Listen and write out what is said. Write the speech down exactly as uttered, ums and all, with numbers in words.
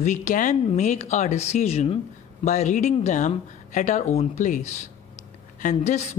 We can make our decision by reading them at our own place. And this